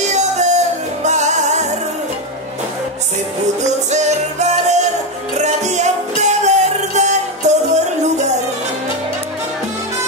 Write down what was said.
Del mar se pudo observar el radiante verde en todo el lugar.